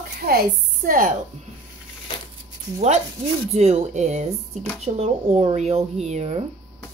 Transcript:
Okay, so what you do is you get your little Oreo here.